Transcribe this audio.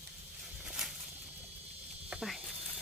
ไป